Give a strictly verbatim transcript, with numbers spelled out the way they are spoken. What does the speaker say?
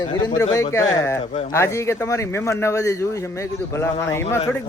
વિરેન્દ્રભાઈ કે આજે કે તમારી મહેમાન નવાજી જોવી છે. મેં કીધું ભલા માણસ, એમાં થોડીક.